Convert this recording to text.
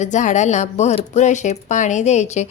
झाडाला भरपूर असे पाणी द्यायचे.